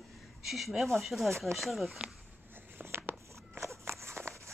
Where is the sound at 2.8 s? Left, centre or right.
Right.